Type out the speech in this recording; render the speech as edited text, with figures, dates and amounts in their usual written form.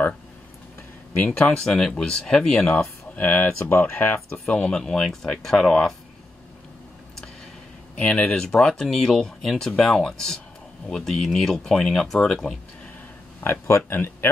Being tungsten, it was heavy enough. It's about half the filament length I cut off. And it has brought the needle into balance with the needle pointing up vertically. I put an